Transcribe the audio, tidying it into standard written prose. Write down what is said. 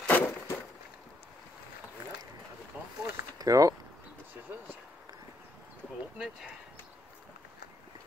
Yeah, the compost. Cool. Scissors. Open it.